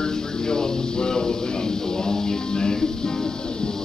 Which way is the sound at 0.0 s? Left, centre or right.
Left.